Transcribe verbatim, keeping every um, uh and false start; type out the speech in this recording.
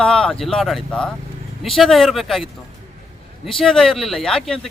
ಜಿಲ್ಲಾಡಳಿತ ನಿಷೇಧ ಹೇರಬೇಕಾಗಿತ್ತು. ನಿಷೇಧ ಇರಲಿಲ್ಲ. ಯಾಕೆ ಅಂತ.